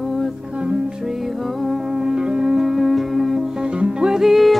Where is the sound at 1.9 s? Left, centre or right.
Centre.